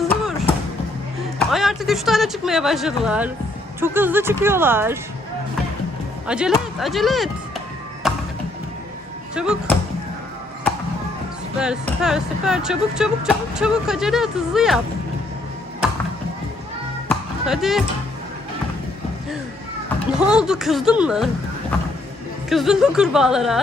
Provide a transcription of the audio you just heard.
Hızlı vur. Ay, artık 3 tane çıkmaya başladılar. Çok hızlı çıkıyorlar. Acele et, acele et. Çabuk. Süper, süper, süper. Çabuk, çabuk, çabuk, çabuk. Acele et, hızlı yap. Hadi. Ne oldu, kızdın mı? Kızdın mı kurbağalara?